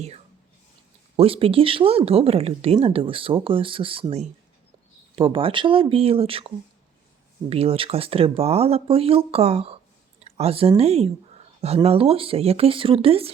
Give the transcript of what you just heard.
Ось підійшла добра людина до високої сосни. Побачила білочку. Білочка стрибала по гілках, а за нею гналося якесь руде.